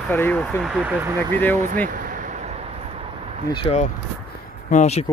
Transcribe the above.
Felé jó fényképezni, meg videózni. És a másik.